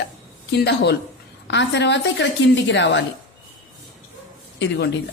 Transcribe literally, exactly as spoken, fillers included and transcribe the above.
కింద హోల్. ఆ తర్వాత ఇక్కడ కిందికి రావాలి. ఇదిగోండి ఇలా.